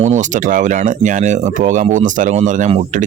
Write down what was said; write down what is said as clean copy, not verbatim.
3 ദിവസത്തെ ട്രാവലാണ്. ഞാൻ പോകാൻ പോകുന്ന സ്ഥലമെന്ന് പറഞ്ഞാൽ മുട്ടടി.